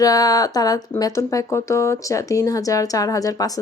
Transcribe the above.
তারা বেতন পায় কত? ৩,০০০, ৪,০০০, ৫,০০০।